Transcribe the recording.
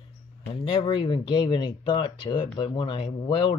I never even gave any thought to it, but when I